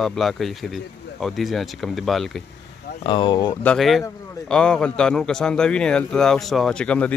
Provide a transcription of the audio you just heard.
بلاک ایښي دي او دې ځای نه چې کوم دی بال کوي. او دغه هغلته نور کسان دا ویني، هلته دا اوس هغه چې کوم د دې.